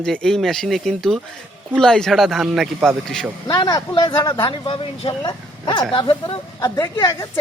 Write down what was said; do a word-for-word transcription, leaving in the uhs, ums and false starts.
যে এই মেশিনে কিন্তু কুলাই ঝাড়া ধান নাকি পাবে কৃষক। না না, কুলাই ছাড়া ধানই পাবে ইনশাল্লাহ। হ্যাঁ, তার ভেতরে আর দেখি আগে।